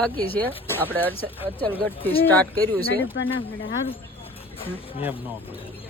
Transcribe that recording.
બાકી છે. આપણે અચલગઢથી સ્ટાર્ટ કર્યું છે. એમ ન પડે.